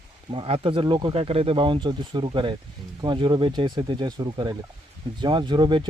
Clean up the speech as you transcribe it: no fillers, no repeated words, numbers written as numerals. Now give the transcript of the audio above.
मग आता जर लोक काय करायचं, 5234 सुरू करायचे किंवा 042 47 सुरू करायले, जेव्हा 042.